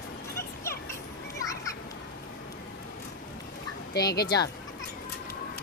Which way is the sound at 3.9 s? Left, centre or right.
Left.